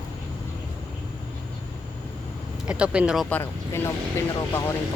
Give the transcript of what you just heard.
Ito pinropa ko rin.